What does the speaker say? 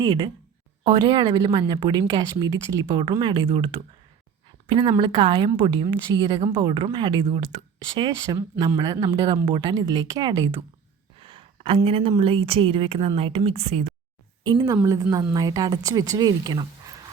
പിന്നീട് ഒരേ അളവിൽ മഞ്ഞൾപ്പൊടിയും കാശ്മീരി ചില്ലി പൗഡറും ആഡ് ചെയ്ത് കൊടുത്തു. പിന്നെ നമ്മൾ കായം പൊടിയും ജീരകം പൗഡറും ആഡ് ചെയ്ത് കൊടുത്തു. ശേഷം നമ്മൾ നമ്മുടെ റംബൂട്ടാൻ ഇതിലേക്ക് ആഡ് ചെയ്തു. അങ്ങനെ നമ്മൾ ഈ ചേരുവയൊക്കെ നന്നായിട്ട് മിക്സ് ചെയ്തു. ഇനി നമ്മളിത് നന്നായിട്ട് അടച്ചു വെച്ച് വേവിക്കണം.